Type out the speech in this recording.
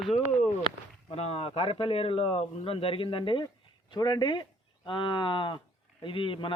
రోజు మన కారేపల్లి ఏరియాలో ఉండడం జరిగిందండి. చూడండి, ఇది మన.